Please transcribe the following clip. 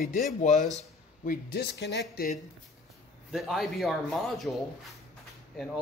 We did was we disconnected the IBR module and all.